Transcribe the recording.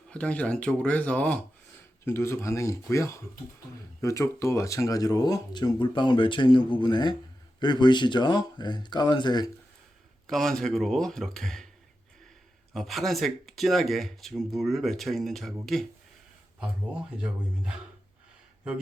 화장실 안쪽으로 해서 좀 누수 반응이 있고요. 이쪽도 마찬가지로 지금 물방울 맺혀 있는 부분에 여기 보이시죠? 예, 까만색으로 이렇게 파란색 진하게 지금 물 맺혀 있는 자국이 바로 이 자국입니다. 여기.